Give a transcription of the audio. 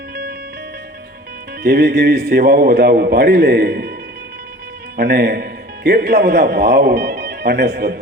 કેવી કેવી સેવાઓ બધા ઉપાડી લે અને કેટલા બધા ભાવ અને શ્રદ્ધા.